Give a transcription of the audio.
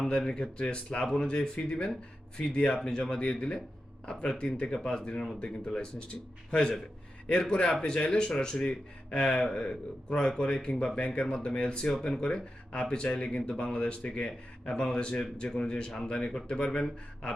আমদানির ক্ষেত্রে স্ল্যাব অনুযায়ী ফি দিবেন। ফি দিয়ে আপনি জমা দিয়ে দিলে আপনার 3 থেকে 5 দিনের মধ্যে কিন্তু লাইসেন্সটি হয়ে যাবে। এরপরে আপনি চাইলে সরাসরি ক্রয় করে কিংবা ব্যাংকের মাধ্যমে এলসি ওপেন করে আপনি চাইলে কিন্তু বাংলাদেশ থেকে বাংলাদেশের যে কোনো জিনিস আমদানি করতে পারবেন।